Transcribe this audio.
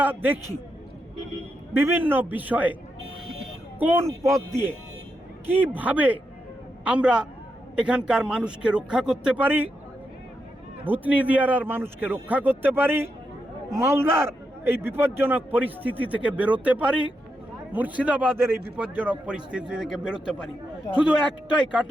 দেখি বিভিন্ন বিষয়ে কোন পথ দিয়ে কিভাবে আমরা এখানকার মানুষকে রক্ষা করতে পারি, ভূতনি দিয়ারার মানুষকে রক্ষা করতে পারি, মালদার এই বিপজ্জনক পরিস্থিতি থেকে বেরোতে পারি, মুর্শিদাবাদের এই বিপজ্জনক পরিস্থিতি থেকে বেরোতে পারি। শুধু একটাই।